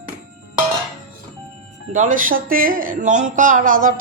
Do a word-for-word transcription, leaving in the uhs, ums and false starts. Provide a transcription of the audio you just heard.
ডালের সাথে লঙ্কা আর আদা।